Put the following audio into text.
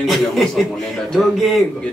Joma osomo lendo te. Donge.